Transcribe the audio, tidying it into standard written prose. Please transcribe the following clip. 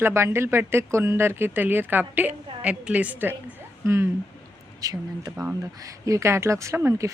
ఇట్లా బండిల్ పెడితే కొందరికి తెలియదు కాబట్టి అట్లీస్ట్ చూడండి ఎంత బాగుందో. ఈ క్యాటలాగ్స్లో మనకి.